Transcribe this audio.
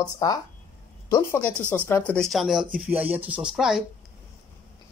Are. Don't forget to subscribe to this channel if you are yet to subscribe.